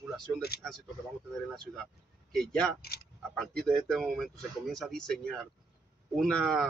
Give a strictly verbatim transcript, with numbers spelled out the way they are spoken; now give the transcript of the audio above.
Regulación del tránsito que vamos a tener en la ciudad, que ya a partir de este momento se comienza a diseñar una.